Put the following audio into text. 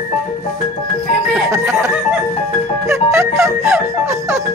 Vamp it!